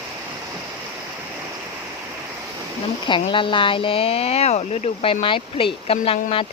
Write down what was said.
น้ำแข็งละลายแล้วฤดูใบไม้ผลิกำลังมา